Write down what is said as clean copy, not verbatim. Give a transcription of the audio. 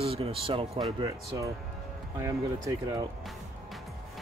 This is going to settle quite a bit, so I am going to take it out.